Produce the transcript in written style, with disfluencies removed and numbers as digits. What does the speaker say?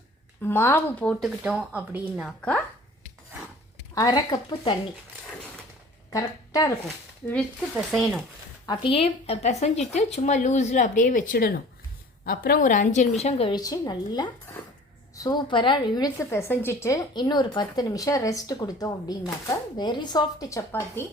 மாவு போட்டுக்கிட்டோம் அப்படின்னாக்கா அரை கப்பு தண்ணி கரெக்டாக இருக்கும். இழுத்து பிசையணும். அப்படியே பிசைஞ்சிட்டு சும்மா லூஸில் அப்படியே வச்சிடணும். அப்புறம் ஒரு 5 நிமிஷம் கழித்து நல்லா சூப்பராக இழுத்து பிசைஞ்சிட்டு இன்னும் ஒரு 10 நிமிஷம் ரெஸ்ட் கொடுத்தோம் அப்படின்னாக்கா வெரி சாஃப்ட் சப்பாத்தி.